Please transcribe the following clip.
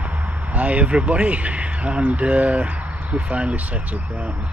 Hi everybody, and we finally set up, aren't we?